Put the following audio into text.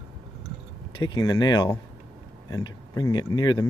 Taking the nail and bringing it near the